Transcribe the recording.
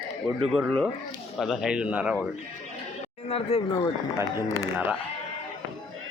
గొడ్డు గొర్రెలు 15.5 ఒకటి. 18.5.